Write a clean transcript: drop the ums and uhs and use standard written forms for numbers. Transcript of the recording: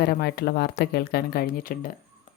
പരമായിട്ടുള്ള വാർത്ത കേൾക്കാനും കഴിഞ്ഞിട്ടുണ്ട്.